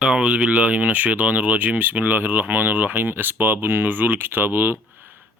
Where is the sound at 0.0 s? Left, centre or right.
Centre.